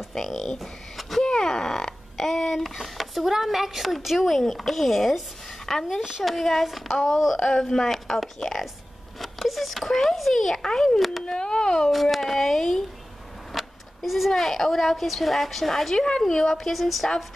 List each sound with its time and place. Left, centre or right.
0.1 s speech: centre
0.6 s a sound: centre
1.2 s speech: centre
7.4 s speech: centre
9.2 s a sound: centre
10.6 s speech: centre
11.9 s speech: centre